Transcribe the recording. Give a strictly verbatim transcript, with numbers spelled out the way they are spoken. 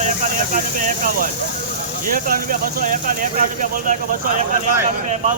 એકાવન એકાવન રૂપિયા એકાવન એકાવન રૂપિયા બસો એકાવન એકાવન રૂપિયા બોલ ભાઈ બસો એકાવન એકાવન રૂપિયા. બાવન.